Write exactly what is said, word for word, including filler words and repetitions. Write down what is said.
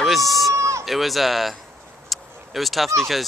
It was it was uh it was tough because.